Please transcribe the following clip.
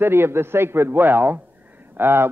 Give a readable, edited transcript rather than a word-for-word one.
City of the Sacred Well.